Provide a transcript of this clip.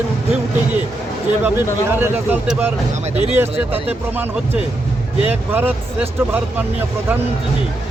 ঊর্ধ্বে উঠে গিয়ে যেভাবে বিহারের রেজাল্ট এবার বেরিয়ে এসছে, তাতে প্রমাণ হচ্ছে যে এক ভারত শ্রেষ্ঠ ভারত মাননীয় প্রধানমন্ত্রীজি।